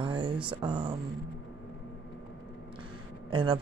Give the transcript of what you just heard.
Guys, and